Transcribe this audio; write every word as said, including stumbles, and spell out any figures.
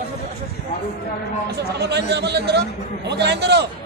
আমার লাইন ধরো, আমার লাইন ধরো, আমাকে লাইন ধরো।